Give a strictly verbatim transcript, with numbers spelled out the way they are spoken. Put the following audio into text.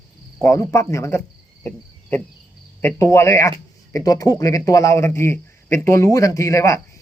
ก่อรูปปั๊บเนี่ยมันก็เป็นเป็น เป็นตัวเลยอะเป็นตัวทุกข์เลยเป็นตัวเราทันที เป็นตัวรู้ทันทีเลยว่า